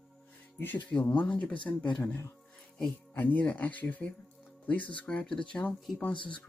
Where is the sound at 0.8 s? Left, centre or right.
Left.